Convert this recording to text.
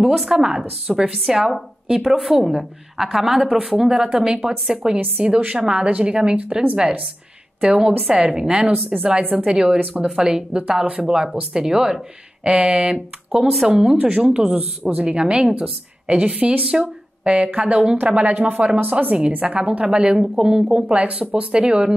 Duas camadas, superficial e profunda. A camada profunda ela também pode ser conhecida ou chamada de ligamento transverso. Então, observem, né, nos slides anteriores, quando eu falei do talofibular posterior, como são muito juntos os ligamentos, é difícil cada um trabalhar de uma forma sozinha. Eles acabam trabalhando como um complexo posterior.